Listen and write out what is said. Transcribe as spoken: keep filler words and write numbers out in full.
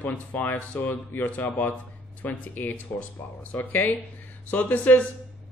point five, so you're talking about twenty-eight horsepower. Okay, so this is.